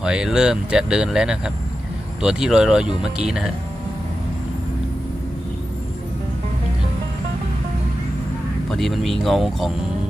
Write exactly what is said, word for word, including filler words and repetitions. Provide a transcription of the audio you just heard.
หอยเริ่มจะเดินแล้วนะครับ ตัวที่ลอยๆอยู่เมื่อกี้นะฮะ พอดีมันมีเงาของ